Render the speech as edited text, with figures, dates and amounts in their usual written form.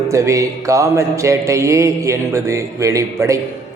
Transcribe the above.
காமச்சேட்டையே என்பது வெளிப்படை.